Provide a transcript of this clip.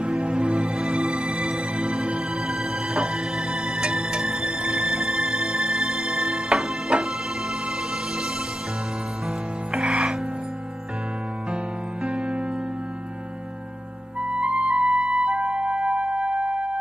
(no speech)